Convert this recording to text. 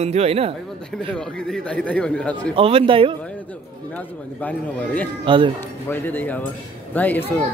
हुन्थ्यो होइन? अघिदेखि दाइ दाइ भनिरहेको छु। अब पनि दाइ हो? होइन, त्यो भिनाजु भन्ने बानी नभएर क्या। हजुर। पहिल्यैदेखि अब दाइ यसो।